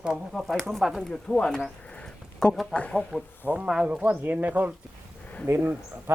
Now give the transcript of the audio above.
ของภูเขาไฟสมบัติมันอยู่ทั่วนะ ก็ เขาตัดเขาขุดถมมาเขาก้อนหินไหมเขา ดิน